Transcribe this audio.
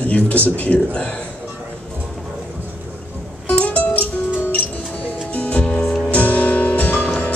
You've disappeared.